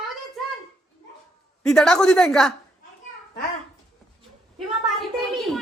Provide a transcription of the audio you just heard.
तिथं टाकू तिथे का? हा. बांधते मी.